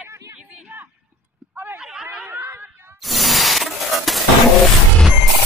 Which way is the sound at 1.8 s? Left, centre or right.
Centre.